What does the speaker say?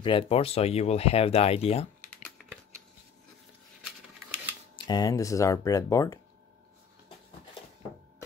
Breadboard, so you will have the idea. And this is our breadboard.